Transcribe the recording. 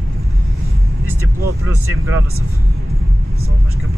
Здесь тепло, плюс 7 градусов. Солнышко.